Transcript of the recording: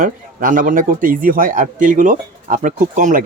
রান্নাবান্না করতে ইজি হয়, আর তেলগুলো আপনার খুব কম লাগে।